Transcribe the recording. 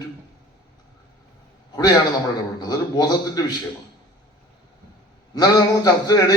അവിടെയാണ് നമ്മൾ ഇടപെടേണ്ടത്. അതൊരു ബോധത്തിന്റെ വിഷയമാണ്. ഇന്നലെ നമ്മൾ ചർച്ചയിടയിൽ.